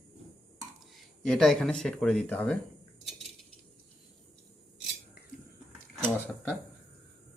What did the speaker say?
এটা এখানে সেট করে দিতে হবে ওয়াশারটা।